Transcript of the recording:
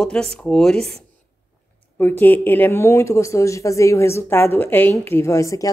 Outras cores, porque ele é muito gostoso de fazer e o resultado é incrível. Ó, esse aqui é